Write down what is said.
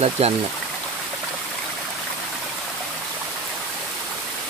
Lá chanh này.